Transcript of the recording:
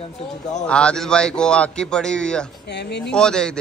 आदिल भाई को आकी पड़ी हुई है, वो देख।